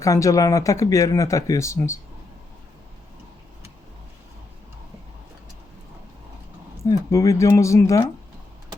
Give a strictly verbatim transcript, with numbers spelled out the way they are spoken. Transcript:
Kancalarına takıp yerine takıyorsunuz. Evet, bu videomuzun da